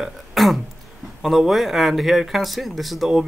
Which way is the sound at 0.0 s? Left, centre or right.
Centre.